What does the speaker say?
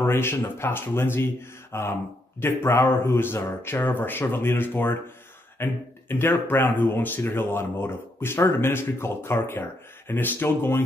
Of Pastor Lindsay, Dick Brower, who is our chair of our Servant Leaders Board, and Derek Brown, who owns Cedar Hill Automotive. We started a ministry called Car Care, and it's still going.